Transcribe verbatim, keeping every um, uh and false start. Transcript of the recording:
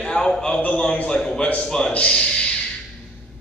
Out of the lungs like a wet sponge.